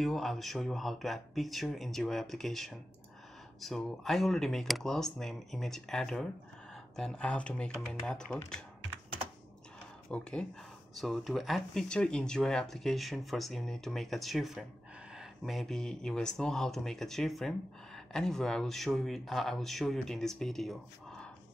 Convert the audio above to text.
I will show you how to add picture in GUI application. So I already make a class named ImageAdder, then I have to make a main method. Okay, so to add picture in GUI application, first you need to make a JFrame. Maybe you guys know how to make a JFrame. Anyway, I will show you it in this video.